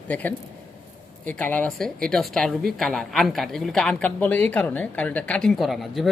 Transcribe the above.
দেখেন এই কালার আছে, এটাও star Ruby colour, uncut. এগুলোকে আনকাট বলে এই কারণে, কারণ এটা কাটিং করা না, যেভাবে।